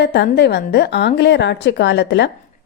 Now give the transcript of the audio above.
தந்தை வந்து ஆங்கிலேயர் ஆட்சி காலத்தில்